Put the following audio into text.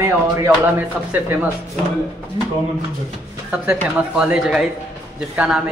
और येवला में सबसे फेमस कॉलेज है गाइस, जिसका नाम है।